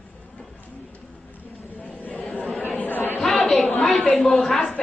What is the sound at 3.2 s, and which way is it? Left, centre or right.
Chatter, centre.